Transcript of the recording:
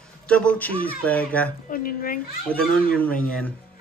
Double cheeseburger. Onion ring. With an onion ring in.